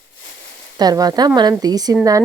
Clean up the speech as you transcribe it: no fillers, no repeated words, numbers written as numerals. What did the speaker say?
తర్వాత మనం తీసిన దాన్ని.